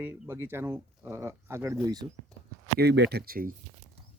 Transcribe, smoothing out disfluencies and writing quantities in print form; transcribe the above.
બગીચાનું આગળ જોઈશું કેવી બેઠક છે એ.